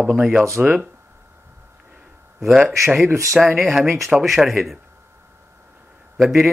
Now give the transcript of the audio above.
Kitabını yazıb və Şəhid Hüseyni həmin kitabı şərh edib. Və birinci